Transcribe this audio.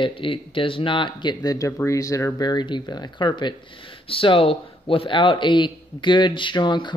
It does not get the debris that are buried deep in the carpet. So without a good, strong